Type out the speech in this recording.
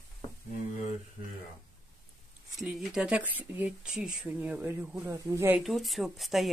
Следит. А так я чищу не регулярно. Я и тут все постоянно.